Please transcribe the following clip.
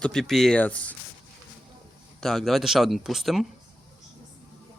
Піпець. Так, давайте ще один пустимо.